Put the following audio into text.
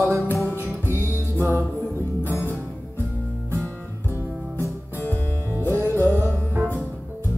Darling, won't you ease my worried mind? Layla.